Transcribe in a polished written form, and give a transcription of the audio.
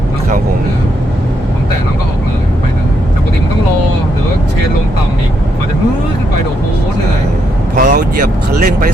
เนาะ ครับผม เออ ผมแตะแล้วก็ออกเลยไปเลยแต่ปกติมันต้องรอหรือว่าเชนลงต่ำอีกกว่าจะเฮ้ยขึ้นไปโอ้โหเหนื่อย พอเราเหยียบคันเร่งไป